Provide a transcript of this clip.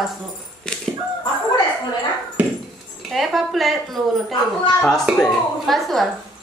పసుపు. పప్పు కూడా వేసుకునేనా? ఏ పప్పు లేదు, నువ్వులు ఉంటాయి. పసుపే. పసుపు.